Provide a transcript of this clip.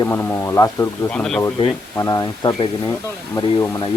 మనము లాస్ట్ వరకు చూసినాం కాబట్టి మన ఇన్స్టా పేజీని మరియు మన.